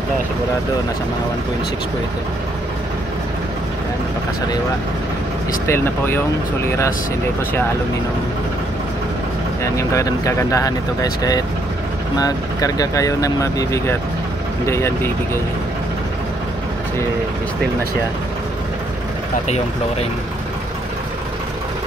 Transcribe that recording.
Sigurado nasa mga 1.6 po ito. Ayan, napakasariwa. Steel na po yung suliras, hindi po siya aluminum. Yan yung kagandahan nito guys, kahit magkarga kayo ng mabibigat, hindi yan bibigay. Kasi steel na siya. Pati yung flooring.